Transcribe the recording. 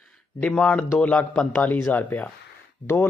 ڈیمانڈ 2,45,000 روپیہ۔ 2۔